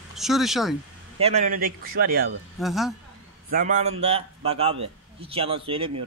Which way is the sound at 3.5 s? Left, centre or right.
Right.